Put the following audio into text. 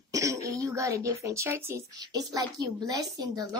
And you go to different churches, it's like you blessing the Lord.